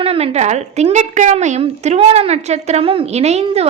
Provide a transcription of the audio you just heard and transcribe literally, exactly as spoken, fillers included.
என்றால் திங்கட்கிழமையும் திருவோண நட்சத்திரமும் இணைந்து.